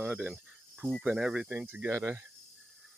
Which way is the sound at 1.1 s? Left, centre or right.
Centre.